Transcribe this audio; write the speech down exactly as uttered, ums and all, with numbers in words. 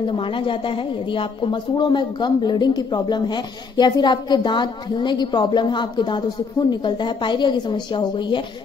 माना जाता है। यदि आपको मसूड़ों में गम ब्लीडिंग की प्रॉब्लम है या फिर आपके दांत हिलने की प्रॉब्लम है, आपके दांतों से खून निकलता है, पायरिया की समस्या हो गई है।